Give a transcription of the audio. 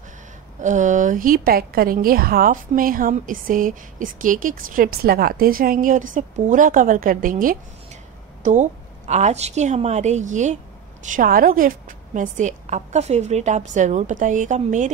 ही pack करेंगे, half में हम इसे इसके एक एक स्ट्रिप्स लगाते जाएंगे और इसे पूरा कवर कर देंगे। तो आज के हमारे ये चारों गिफ्ट में से आपका फेवरेट आप ज़रूर बताइएगा। मेरे।